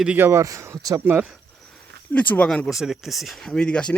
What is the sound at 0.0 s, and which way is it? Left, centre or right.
Speech, centre.